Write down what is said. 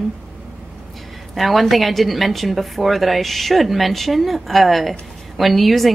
Now, one thing I didn't mention before that I should mention, when using